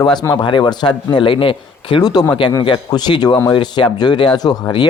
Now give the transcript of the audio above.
ઉપરવાસમાં ભારે વરસાદને લઈને ખેડૂતોમાં ક્યાંક ને ક્યાંક ખુશી જોવા મળી છે. આપ જોઈ રહ્યા છો. હરિયા.